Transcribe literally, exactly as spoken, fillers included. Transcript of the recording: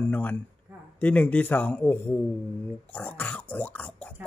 นอน ค่ะ ตีหนึ่งตีสองโอ้โห